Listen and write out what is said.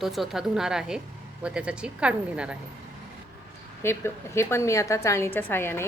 तो चोथा धुणार आहे व त्याचा चीक काढून घेणार आहे. हे पण मी आता चाळणीच्या साहाय्याने.